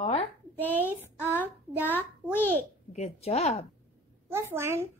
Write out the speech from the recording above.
Days of the week. Good job. Let's learn.